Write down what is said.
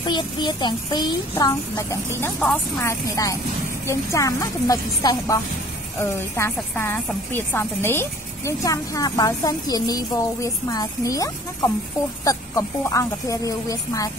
ពាធវាទាំងពីរត្រង់ចំណុចទាំងពីរហ្នឹងក៏ស្មើគ្នាដែរ។ យើងចាំណា ចំណុចពិសេសរបស់ការសិក្សាសម្ពាធសន្តានី យើងចាំថាបើសិនជានីវ៉ូវាស្មើគ្នាណា កម្ពស់ទឹក កម្ពស់អង្គធារាវវាស្មើ។